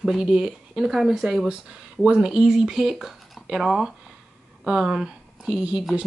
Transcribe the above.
But he did in the comments say it wasn't an easy pick at all. He just